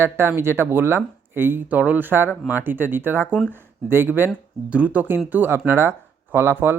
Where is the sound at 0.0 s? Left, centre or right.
Right.